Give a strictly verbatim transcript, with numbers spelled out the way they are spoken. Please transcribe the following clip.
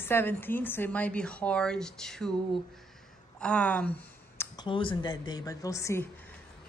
seventeenth, so it might be hard to um, close on that day, but we'll see.